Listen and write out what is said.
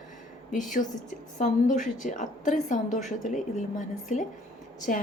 വിശ്വസിച്ച് സന്തോഷിച്ച് അത്രയും സന്തോഷത്തിൽ ഇതിൽ മനസ്സിൽ.